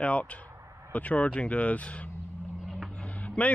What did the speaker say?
out. The charging does. Main